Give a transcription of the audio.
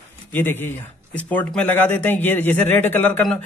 ये देखिए, यहाँ इस पोर्ट में लगा देते हैं। ये जैसे रेड कलर का।